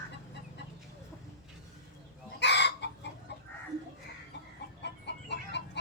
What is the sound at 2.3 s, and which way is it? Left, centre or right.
Chicken, left.